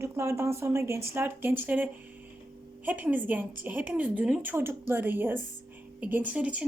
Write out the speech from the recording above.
Çocuklardan sonra gençlere hepimiz genç, hepimiz dünün çocuklarıyız. Gençler için.